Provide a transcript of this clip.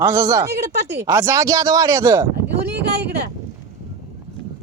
हा जा. इकडे पाटी. जा की आता वाड्यात. घेऊन ये का इकडे.